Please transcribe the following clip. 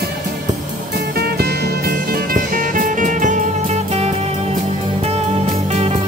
(no speech)